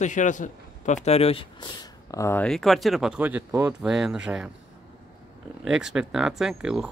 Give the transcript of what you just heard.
Еще раз повторюсь. И квартира подходит под ВНЖ. Экспертная оценка.